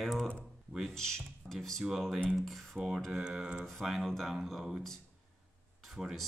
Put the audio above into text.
Which gives you a link for the final download for this.